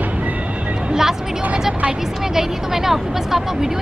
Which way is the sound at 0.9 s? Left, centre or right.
Centre.